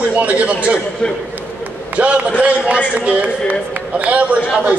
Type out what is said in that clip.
We want to give them to. John McCain wants to give an average of a